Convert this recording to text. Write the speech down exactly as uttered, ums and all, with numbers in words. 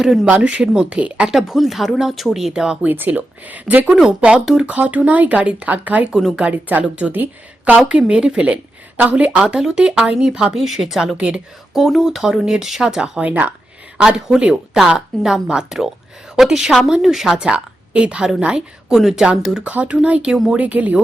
মানুষের মধ্যে একটা ভুল ধারণা ছড়িয়ে দেওয়া হয়েছিল যে কোনো পথ দুর্ঘটনায় গাড়ির ধাক্কায় কোনো গাড়ির চালক যদি কাউকে মেরে ফেলেন, তাহলে আদালতে আইনিভাবে সে চালকের কোনো ধরনের সাজা হয় না, আর হলেও তা নামমাত্র, অতি সামান্য সাজা। এই ধারণায় কোনো যান দুর্ঘটনায় কেউ মরে গেলেও।